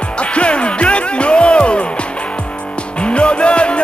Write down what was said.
I can't get no. No, no,